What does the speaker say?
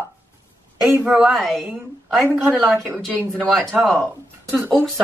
Either way, I even kind of like it with jeans and a white top. This was also